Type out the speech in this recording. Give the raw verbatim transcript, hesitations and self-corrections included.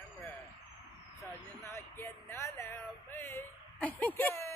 Camera, so you're not getting that out of me. Because.